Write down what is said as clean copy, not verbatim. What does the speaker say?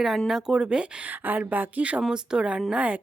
রান্না করবে, আর বাকি সমস্ত রান্না।